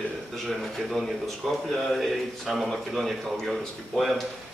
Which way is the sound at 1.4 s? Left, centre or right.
Centre.